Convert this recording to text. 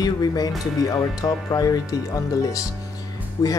Remain to be our top priority on the list. We